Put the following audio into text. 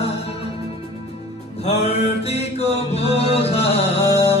धरतीको बोझा।